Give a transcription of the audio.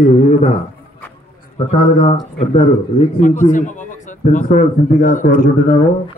వివిధ రకాలుగా అందరూ వీక్షించి తెలుసుకోవాల్సిందిగా కోరుకుంటున్నాము.